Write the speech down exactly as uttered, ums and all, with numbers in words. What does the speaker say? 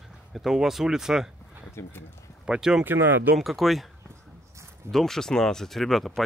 Это у вас улица Потемкина. Потемкина. Дом какой? Дом шестнадцать. Ребята,